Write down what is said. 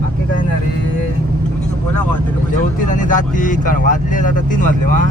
बाकी काय ना रे, जेवतीत आणि जाती, कारण वाजले आता 3 वाजले मा.